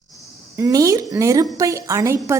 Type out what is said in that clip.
நீர் நெருப்பை அணைப்ப.